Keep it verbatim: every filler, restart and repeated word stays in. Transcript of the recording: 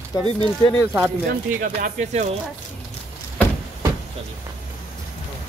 कभी मिलते नहीं साथ में। एकदम ठीक। अभी आप कैसे हो? चलिए।